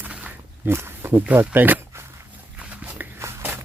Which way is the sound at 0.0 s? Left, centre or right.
Right.